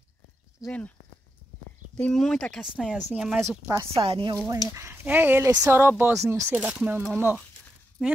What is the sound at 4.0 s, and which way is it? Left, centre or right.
Speech, right.